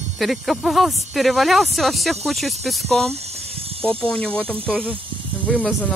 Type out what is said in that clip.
Перекопался, перевалялся во всех кучу с песком. Попа у него там тоже вымазана.